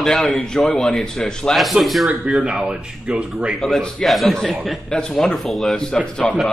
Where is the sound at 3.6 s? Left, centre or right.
Centre.